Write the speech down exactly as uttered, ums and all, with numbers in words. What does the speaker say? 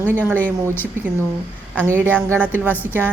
അങ്ങ് ഞങ്ങളെ മോചിപ്പിക്കുന്നു. അങ്ങയുടെ അങ്കണത്തിൽ വസിക്കാൻ.